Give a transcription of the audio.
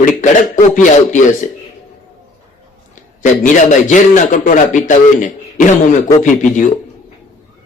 થોડી કડક કોફી આવતી હશે. સાહેબ, મીરાબાઈ ઝેરના કટોરા પીતા હોય ને એમ અમે કોફી પીધી હો.